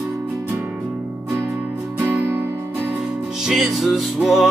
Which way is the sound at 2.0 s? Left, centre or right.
Right.